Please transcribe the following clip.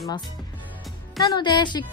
ます。なのでしっ